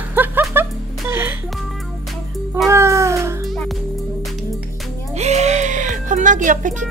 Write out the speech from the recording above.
와. 칸막이 옆에.